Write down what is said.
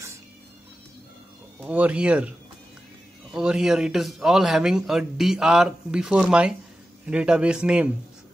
Over here it is all having a DR before my database name.